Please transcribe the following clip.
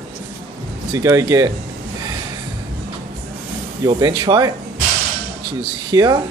To go get your bench height, which is here.